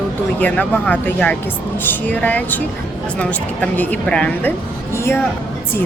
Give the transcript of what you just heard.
Є набагато якісніші речі. Знову ж таки, там є і бренди, і ціни.